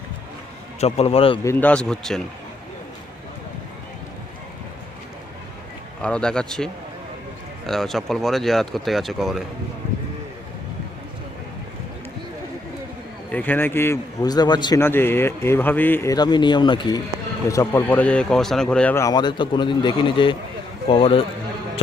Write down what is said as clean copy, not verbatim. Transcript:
চপ্পল পরে বিন্দাস ঘুরছেন। আরও দেখাচ্ছি, চপ্পল পরে জিয়ারত করতে গেছে কবরে। এখানে কি বুঝতে পারছি না যে এইভাবেই এরমই নিয়ম নাকি যে চপ্পল পরে যে কবরস্থানে ঘুরে যাবে। আমাদের তো কোনোদিন দেখিনি যে কবরে।